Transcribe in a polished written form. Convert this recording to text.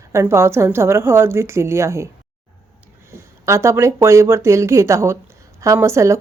आणि पाव चमचाभर हळद घेतलेली आहे. आता आपण एक पळीभर तेल घेत आहोत. हा मसाला.